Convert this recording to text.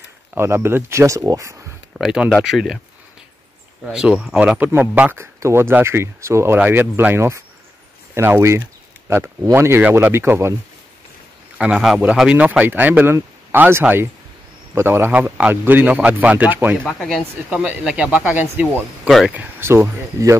I would have built it just off, right on that tree there. Right. So I would have put my back towards that tree. So I would have get blind off in a way that one area would have be covered, and I would have enough height. I ain't building as high, but I would have a good enough advantage point. You're back against, it's coming like you're back against the wall. Correct. So yeah.